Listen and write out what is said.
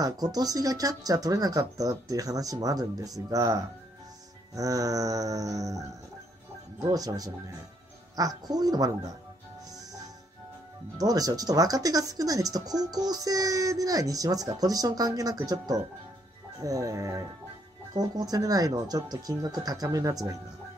今年がキャッチャー取れなかったっていう話もあるんですが、どうしましょうね。あ、こういうのもあるんだ。どうでしょう。ちょっと若手が少ないんで、ちょっと高校生狙いにしますか。ポジション関係なく、ちょっと、高校生狙いのちょっと金額高めのやつがいいな。